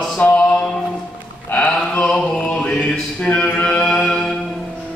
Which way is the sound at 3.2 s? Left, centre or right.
Left.